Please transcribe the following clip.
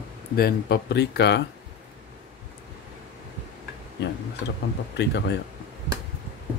Then paprika. Yan, masarap ang paprika kaya.